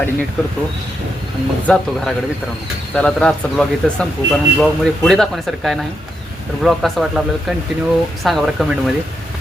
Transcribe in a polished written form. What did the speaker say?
गाडी नीट करतो आणि मग जातो घराकडे मित्रांनो. चला तर आजचा ब्लॉग इथं संपू, कारण ब्लॉगमध्ये पुढे दाखवण्यासारखं काय नाही. तर ब्लॉग कसा वाटला आपल्याला कंटिन्यू सांगा बरं कमेंटमध्ये.